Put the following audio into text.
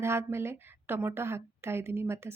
ಅದಾದಮೇಲೆ ಟೊಮೊಟೊ ಹಾಕ್ತಾಯಿದ್ದೀನಿ ಮತ್ತು.